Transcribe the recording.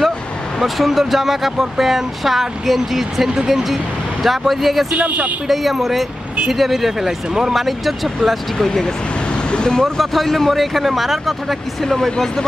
মোর সুন্দর জামা কাপড়, প্যান্ট, শার্ট, গেঞ্জি, সেন্টু গেঞ্জি যা পরিয়ে গেছিলাম সব পিটাইয়া মোরে ছিঁড়ে বেরিয়ে ফেলাইছে। মোর মানিজ্জত সব প্লাস্টিক হইয়া গেছে। কিন্তু মোর কথা হইলে মোরে এখানে মারার কথাটা কি ছিল মই বুঝতে।